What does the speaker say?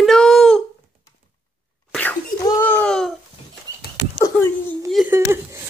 No! Oh. Oh, yeah.